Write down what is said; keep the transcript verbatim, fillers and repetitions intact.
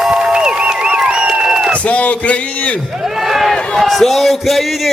Слава Україні! Слава Україні!